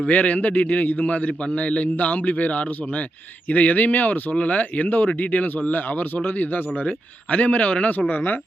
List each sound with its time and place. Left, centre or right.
0.1 s a man's voice: left